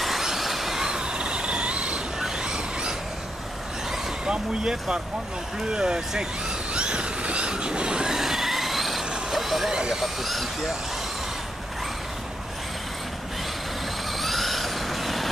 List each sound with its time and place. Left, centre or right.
0.0 s train: centre
0.8 s vehicle: right
2.3 s a sound: right
4.3 s speech: right
6.7 s vehicle: right
8.2 s train: centre
9.3 s vehicle: centre
9.7 s speech: right
10.0 s speech: centre
14.1 s vehicle: centre